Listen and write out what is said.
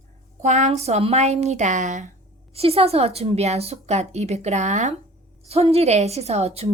광수 엄마입니다. 씻어서 준비한 쑥갓 200g, 손질해 씻어.